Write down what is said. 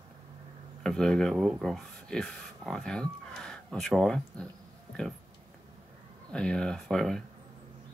Hopefully I get an autograph if I can. I'll try. Get a photo.